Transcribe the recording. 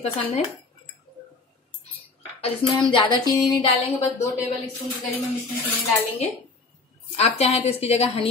पसंद है। और इसमें हम ज़्यादा चीनी नहीं डालेंगे, बस 2 टेबल स्पून के करीब हम इसमें चीनी डालेंगे। आप चाहें तो इसकी जगह हनी।